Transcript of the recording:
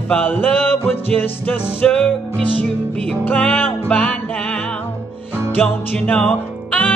If our love was just a circus, you'd be a clown by now. Don't you know?